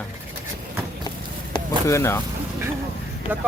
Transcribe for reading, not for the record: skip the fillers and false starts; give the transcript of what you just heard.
เมื่อคืนเหรอ แล้วก็